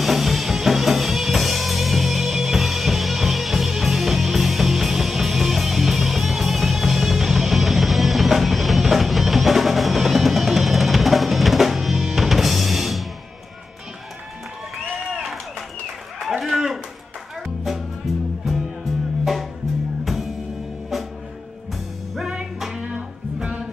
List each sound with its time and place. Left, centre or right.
0.0 s music: centre
16.2 s a sound: centre
22.3 s music: centre
22.8 s music: right